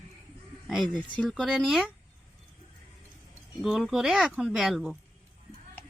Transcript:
এই যে সিল করে নিয়ে গোল করে এখন বেলবো।